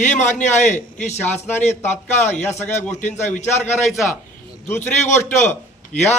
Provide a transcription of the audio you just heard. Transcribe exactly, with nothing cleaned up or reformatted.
ही मागणी आहे की शासनाने तात्काळ या सगळ्या गोष्टींचा विचार करायचा. दुसरी गोष्ट, या.